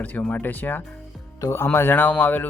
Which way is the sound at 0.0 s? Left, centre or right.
Left.